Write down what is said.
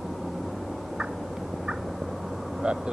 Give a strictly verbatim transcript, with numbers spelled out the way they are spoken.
Back to